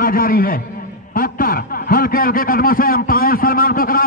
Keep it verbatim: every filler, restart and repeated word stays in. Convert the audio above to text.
जारी है। अख्तर हल्के हल्के कदमों से अंपायर सलमान को करा।